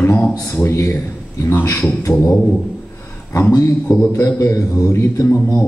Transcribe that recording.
Зерно своє і нашу полову, а ми коло тебе горітимемо.